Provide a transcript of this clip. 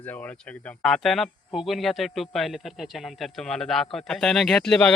जवळच एकदम. आता आहे ना फुगून घेतोय टूप पाहिले तर त्याच्यानंतर तुम्हाला दाखवतो. आता आहे ना घेतले बघा.